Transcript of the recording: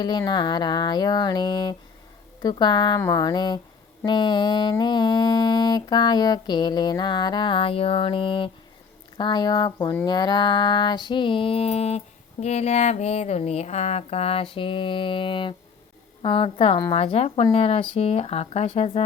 नारायणी. तुका म्हणे नेने काय केले नारायणी. काय पुण्यराशी गेल्या भेदुनी आकाशी. अर्थ, माझ्या पुण्यराशी आकाशाचा.